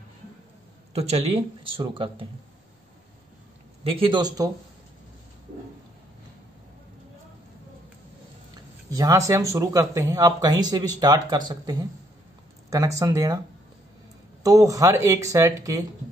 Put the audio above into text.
तो चलिए शुरू करते हैं। देखिए दोस्तों, यहाँ से हम शुरू करते हैं। आप कहीं से भी स्टार्ट कर सकते हैं कनेक्शन देना। तो हर एक सेट के